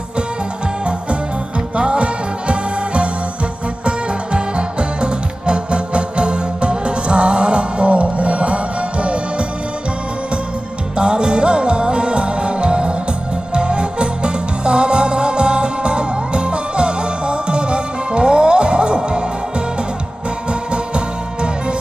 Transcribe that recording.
사랑도 해봤고 따리라라라 따다다담 빰 빰따담 빰따담. 좋다. 박수.